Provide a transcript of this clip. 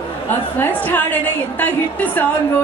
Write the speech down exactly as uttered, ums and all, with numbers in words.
First ಹಾಡೇನೆ ಎಂತ hit song.